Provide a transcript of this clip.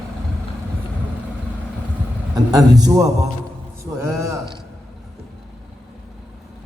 อันนี้ชัวร์บ่ ชัวร์ เออ